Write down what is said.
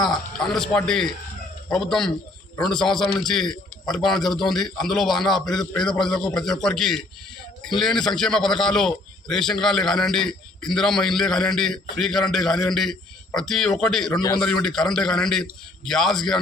Congress party ప్రభుత్వం 2 సంవత్సరాల నుంచి పరిపాలన జరుగుతోంది. అందులో భాగంగా పేద ప్రజలకు ప్రతి ఒక్కరికి లేని సంక్షేమ పథకాలు, రేషన్ కార్డులే కానివ్వండి, ఇందిరమ్మ ఇల్లే కానివ్వండి, ఫ్రీ కరెంటే కానివ్వండి, ప్రతి ఒక్కటి 200 యూనిట్ కరెంటే కానివ్వండి, గ్యాస్.